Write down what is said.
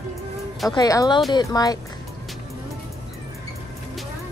Okay, unload it, Mike.